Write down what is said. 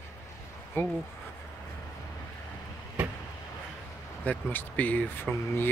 Oh, that must be from